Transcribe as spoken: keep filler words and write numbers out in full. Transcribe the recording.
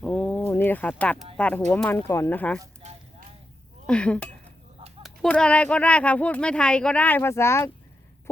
โอ้ นี่นะคะตัดตัดหัวมันก่อนนะคะ พูดอะไรก็ได้ค่ะ พูดไม่ไทยก็ได้ภาษา